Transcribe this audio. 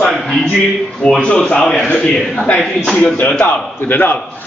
算平均，我就找两个点带进去就得到了，就得到了。